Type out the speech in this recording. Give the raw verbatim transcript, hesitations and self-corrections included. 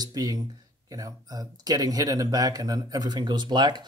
Being, you know, uh, getting hit in the back and then everything goes black.